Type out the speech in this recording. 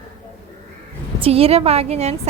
ചീര പാകി ഞാൻ.